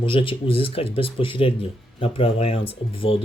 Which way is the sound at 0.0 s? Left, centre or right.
Centre.